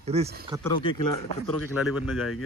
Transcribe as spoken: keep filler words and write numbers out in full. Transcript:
Risk, खतरों के खिलाड़ी, खतरों के खिलाड़ी बनने जाएंगे।